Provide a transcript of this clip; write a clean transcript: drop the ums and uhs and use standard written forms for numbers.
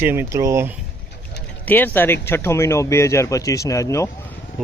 છે મિત્રો, 13 તારીખ, છઠ્ઠો મહિનો, 2025ને આજનો.